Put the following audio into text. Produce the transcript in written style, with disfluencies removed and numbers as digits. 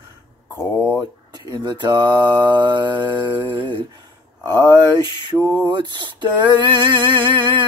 Caught in the tide, I should stay.